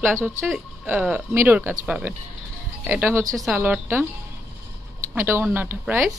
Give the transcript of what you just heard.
Plus হচ্ছে mirror কাজ পাবেন। এটা হচ্ছে সালোয়ারটা, এটা ওড়নাটা। প্রাইস?